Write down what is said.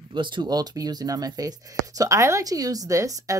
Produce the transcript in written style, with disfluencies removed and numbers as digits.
was too old to be using on my face. So I like to use this as